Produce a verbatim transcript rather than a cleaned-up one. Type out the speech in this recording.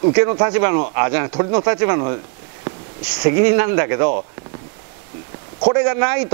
受けの立場の、あ、じゃない、取りの立場の責任なんだけど、これがないと。